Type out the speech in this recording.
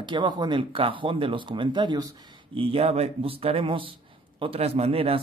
Aquí abajo en el cajón de los comentarios y ya buscaremos otras maneras.